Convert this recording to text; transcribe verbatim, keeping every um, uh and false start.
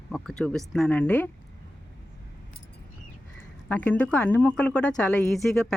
మొక్క చూపిస్తున్నానండి. నాకెందుకు అన్ని మొక్కలు కూడా చాలా ఈజీగా.